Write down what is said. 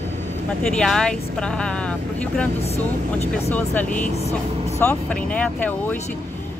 Materiais para o Rio Grande do Sul, onde pessoas ali sofrem, né, até hoje.